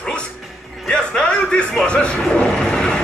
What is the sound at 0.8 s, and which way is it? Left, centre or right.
Music, centre.